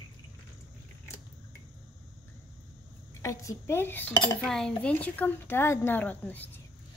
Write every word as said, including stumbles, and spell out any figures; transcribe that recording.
А теперь взбиваем венчиком до однородности.